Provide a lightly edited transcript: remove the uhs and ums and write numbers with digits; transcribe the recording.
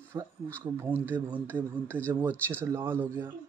उसको भूनते भूनते भूनते जब वो अच्छे से लाल हो गया।